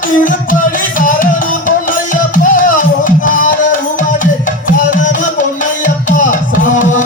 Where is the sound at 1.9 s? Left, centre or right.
Left.